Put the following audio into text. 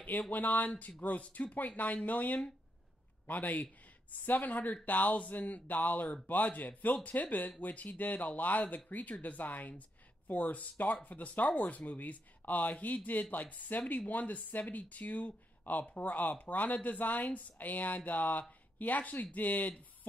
It went on to gross $2.9 million on a $700,000 budget. Phil Tippett, which he did a lot of the creature designs for the Star Wars movies, he did like 71 to 72 piranha designs, and he actually did